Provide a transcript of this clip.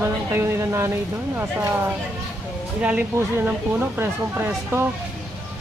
Anong tayo nila nanay doon? Nasa ilalim po sila ng puno, preskong presko.